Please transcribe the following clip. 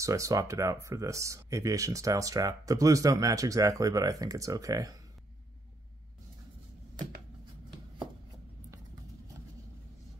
So I swapped it out for this aviation style strap. The blues don't match exactly, but I think it's okay.